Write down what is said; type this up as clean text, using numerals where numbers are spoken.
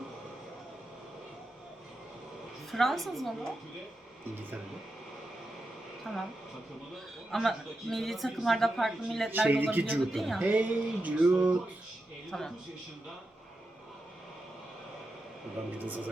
Fransız mı bu? İngiltere'de. Tamam. Ama milli takımlarda farklı Milletler de olabiliyor Şeydeki Jude. dedin ya. Hey Jude. Tamam. Buradan Beatles'a.